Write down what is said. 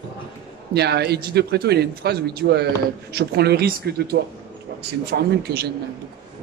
Il y a Eddy de Pretto, il a une phrase où il dit ouais, je prends le risque de toi. C'est une formule que j'aime beaucoup.